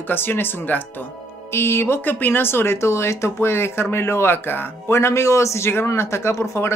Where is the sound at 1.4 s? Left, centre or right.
Left.